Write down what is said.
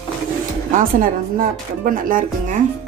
வாசனை ரொம்ப ரொம்ப நல்லா இருக்குங்க.